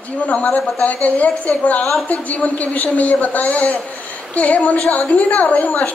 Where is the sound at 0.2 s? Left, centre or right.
Left.